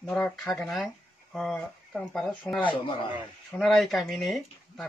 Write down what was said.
Norok kha gwnang, o tamo para Sonarai. Sonarai kamini.